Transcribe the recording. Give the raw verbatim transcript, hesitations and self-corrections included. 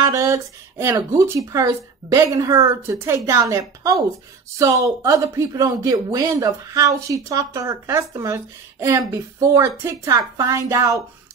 Products and a Gucci purse, begging her to take down that post so other people don't get wind of how she talked to her customers, and before TikTok find out.